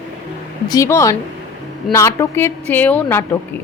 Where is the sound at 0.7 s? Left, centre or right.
Centre.